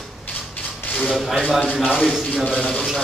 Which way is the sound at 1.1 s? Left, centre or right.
Centre.